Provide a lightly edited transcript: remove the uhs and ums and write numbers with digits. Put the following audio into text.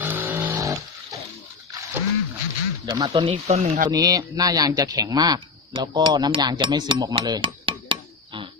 เดี๋ยวมาต้นนี้ต้นหนึ่งครับต้นนี้หน้ายางจะแข็งมาก แล้วก็น้ำยางจะไม่ซึมออกมาเลย